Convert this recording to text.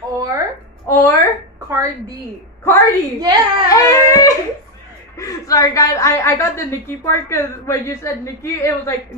Or Cardi. Cardi. Yeah. Hey! Sorry guys, I got the Nicki part because when you said Nicki, it was like